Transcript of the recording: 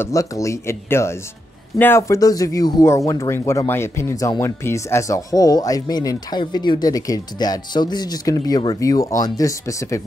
But luckily, it does. Now, for those of you who are wondering what are my opinions on One Piece as a whole, I've made an entire video dedicated to that, so this is just going to be a review on this specific